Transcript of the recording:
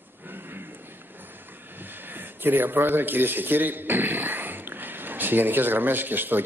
Κυρία Πρόεδρε, κυρίες και κύριοι, σε γενικές γραμμές και στο